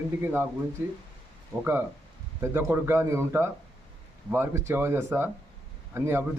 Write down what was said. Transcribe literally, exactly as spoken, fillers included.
ఇంటికి నా గురించి ఒక పెద్ద కొడుకుగా నేను ఉంటా, వారికి సేవ చేస్తా, అన్ని అభివృద్ధి.